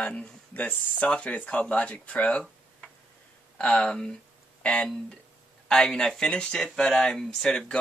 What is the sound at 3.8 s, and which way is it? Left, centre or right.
Speech, centre.